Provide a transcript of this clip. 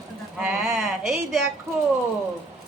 হ্যাঁ, এই দেখো।